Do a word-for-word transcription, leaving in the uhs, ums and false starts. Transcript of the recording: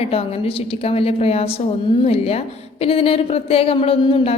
കേട്ടോ. അങ്ങനെ ഒരു ചുറ്റിക്കാൻ വലിയ പ്രയാസമൊന്നുമില്ല. പിന്നെ ഇതിനൊരു പ്രത്യേകം നമ്മളൊന്നും ഉണ്ടാ.